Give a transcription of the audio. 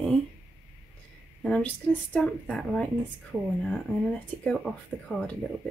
And I'm just going to stamp that right in this corner. I'm going to let it go off the card a little bit.